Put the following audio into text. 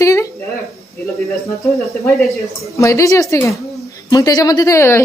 किती? जिलेबी बेसनात थोडीच असते, मैद्याची असते. मैद्याची असते का? मग त्याच्यामध्ये ते.